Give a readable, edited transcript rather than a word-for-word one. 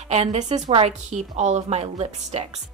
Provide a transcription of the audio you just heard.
And this is where I keep all of my lipsticks.